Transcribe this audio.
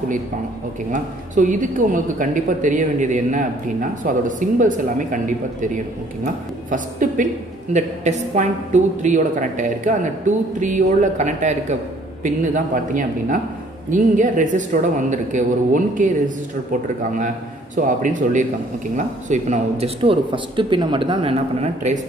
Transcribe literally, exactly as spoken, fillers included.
சொல்லியிருப்பாங்க, ஓகேங்களா? ஸோ இதுக்கு உங்களுக்கு கண்டிப்பாக தெரிய வேண்டியது என்ன அப்படின்னா, ஸோ அதோட சிம்பிள்ஸ் எல்லாமே கண்டிப்பாக தெரியணும், ஓகேங்களா? ஃபஸ்ட்டு பின் இந்த test point two த்ரீயோட கனெக்ட் ஆகிருக்கு. அந்த டூ த்ரீயோட கனெக்ட் ஆகிருக்க பின்னு தான் பார்த்தீங்க அப்படின்னா நீங்கள் ரெசிஸ்டரோட வந்திருக்கு, ஒரு one K resistor போட்டிருக்காங்க ஸோ அப்படின்னு சொல்லியிருக்காங்க, ஓகேங்களா? ஸோ இப்போ நான் ஜஸ்ட் ஒரு ஃபஸ்ட்டு பின்னை மட்டும் தான் நான் என்ன பண்ணேன்னா ட்ரேஸ்.